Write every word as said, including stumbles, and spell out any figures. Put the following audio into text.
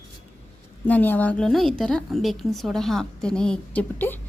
ನಾನು ಯಾವಾಗ್ಲೂ ಈ ಥರ ಬೇಕಿಂಗ್ ಸೋಡಾ ಹಾಕ್ತೇನೆ. ಇಟ್ಬಿಟ್ಟು.